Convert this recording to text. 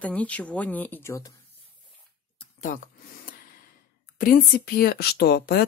Ничего не идет. Так, в принципе, что?